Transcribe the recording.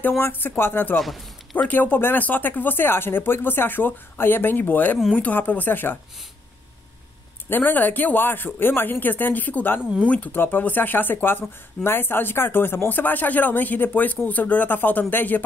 Ter uma C4, né, tropa? Porque o problema é só até que você acha, né? Depois que você achou, aí é bem de boa. É muito rápido pra você achar. Lembrando, galera, que eu imagino que eles tenham dificuldade muito, tropa, pra você achar C4 na sala de cartões, tá bom? Você vai achar geralmente depois que o servidor já tá faltando 10 dias.